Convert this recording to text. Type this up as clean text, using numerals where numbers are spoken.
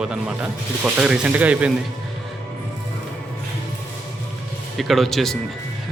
అనమాట. ఇది కొత్తగా రీసెంట్గా అయిపోయింది. ఇక్కడ వచ్చేసింది.